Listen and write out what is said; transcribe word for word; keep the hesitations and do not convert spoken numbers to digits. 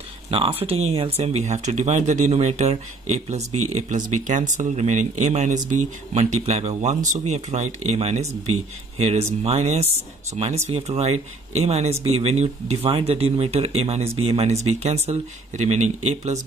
Now after taking L C M, we have to divide the denominator. A plus b, a plus b cancel, remaining a minus b multiply by one, so we have to write a minus b. Here is minus, so minus we have to write a minus b. When you divide the denominator, a minus b, a minus b cancel, remaining a plus